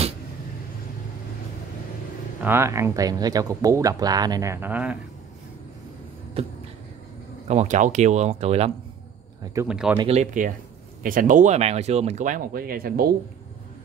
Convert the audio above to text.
Đó, ăn tiền cái chỗ cục bú độc lạ này nè, đó. Có một chỗ kêu mắc cười lắm. Hồi trước mình coi mấy cái clip kia, cây xanh bú á bạn, hồi xưa mình có bán một cái cây xanh bú.